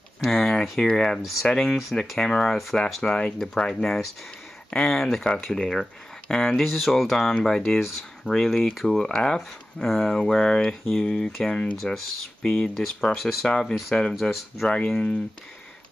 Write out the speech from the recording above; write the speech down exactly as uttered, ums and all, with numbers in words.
And here you have the settings, the camera, the flashlight, the brightness, and the calculator. And this is all done by this really cool app uh, where you can just speed this process up instead of just dragging.